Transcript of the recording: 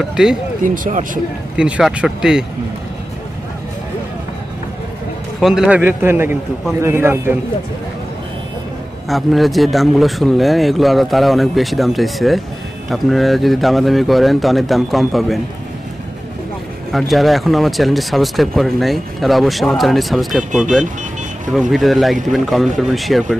368। 368। Phone দিলে ভাই বিরক্ত হয় না কিন্তু, ফোন দিলে কিন্তু অনেকজন। আপনারা যে দামগুলো শুনলেন এগুলো আরও তারা অনেক বেশি দাম চাইছে। আপনারা যদি দামাদামি করেন তো অনেক দাম কম পাবেন। আর যারা এখন আমার চ্যানেলটি সাবস্ক্রাইব করেন নাই তারা অবশ্যই আমার চ্যানেলটি সাবস্ক্রাইব করবেন এবং ভিডিওতে লাইক দিবেন, কমেন্ট করবেন, শেয়ার করবেন।